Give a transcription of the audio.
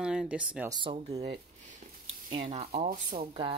This smells so good. And I also got